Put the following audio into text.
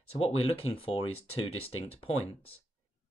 So what we're looking for is two distinct points.